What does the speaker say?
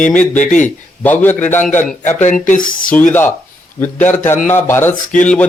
नियमित भेटी, भव्य क्रीडांगण, अप्रेंटिस सुविधा, विद्यार्थ्यांना भारत स्किल व